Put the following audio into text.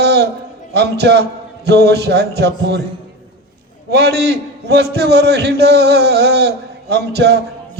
आमच्या जोशांच्या पोरी. वाडी वस्तीवर हिंड आमच्या.